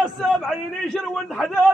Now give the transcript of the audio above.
السامعين يشرون حدا.